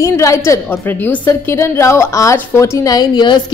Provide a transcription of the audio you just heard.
Writer और producer Kiran Rao आज 49 years.